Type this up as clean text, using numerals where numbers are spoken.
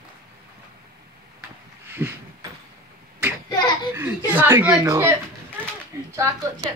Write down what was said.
Chocolate chip. Chocolate chip.